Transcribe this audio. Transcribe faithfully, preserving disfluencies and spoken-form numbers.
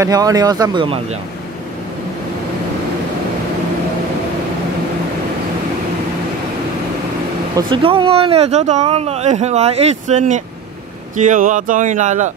天二零二三不用嘛这样。我是公安列车到了一百一十年，七月五号终于来了。